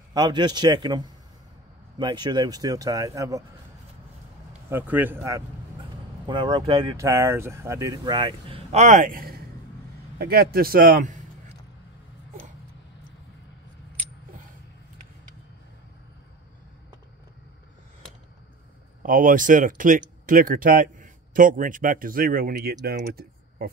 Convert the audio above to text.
I was just checking them, make sure they were still tight. When I rotated the tires, I did it right. All right, I got this always set a clicker type torque wrench back to zero when you get done with it, or